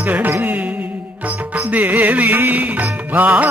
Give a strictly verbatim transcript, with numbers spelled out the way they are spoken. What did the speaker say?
ദേവി.